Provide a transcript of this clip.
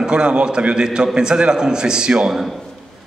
Ancora una volta vi ho detto, pensate alla confessione.